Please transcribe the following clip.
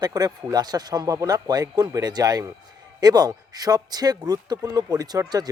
করে ফুল আসার সম্ভাবনা কয়েক গুণ বেড়ে যায়। এবং সবচেয়ে গুরুত্বপূর্ণ পরিচর্যা।